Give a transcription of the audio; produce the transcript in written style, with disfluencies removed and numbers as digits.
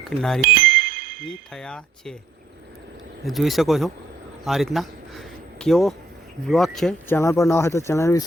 નારિયેળ બી થયા છે. જોઈ શકો છો આ રીતના કેવો બ્લોગ છે. ચેનલ પર ન હોય તો ચેનલ.